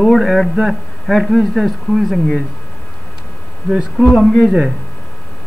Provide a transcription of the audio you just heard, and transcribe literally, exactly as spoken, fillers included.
Load at the at which the screw is engaged. जो screw engage है।